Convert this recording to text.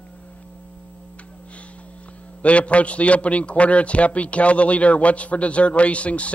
They approach the opening quarter. It's Happy Cal, the leader. What's for Dessert racing?